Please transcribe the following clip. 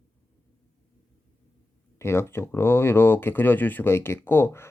대략적으로 이렇게 그려줄 수가 있겠고,